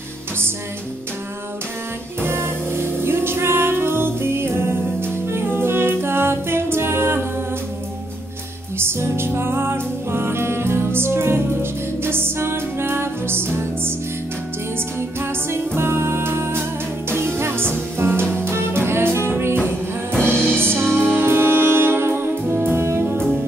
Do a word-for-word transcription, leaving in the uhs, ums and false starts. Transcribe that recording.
You sang about, and yet you travel the earth, you look up and down, you search far and wide. How strange, the sun never sets, the days keep passing by, keep passing by, carrying her song.